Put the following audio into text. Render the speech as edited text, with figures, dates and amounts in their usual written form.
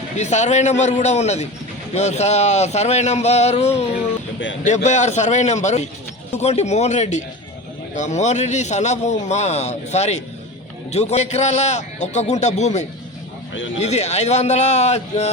ఈ survey number కూడా ఉన్నది. Survey number 76 survey number. Jukanti Mohan Reddy, Mohan Reddy son of మా sorry జూకో ఎకరాల 1 గుంట భూమి ఇది. 500.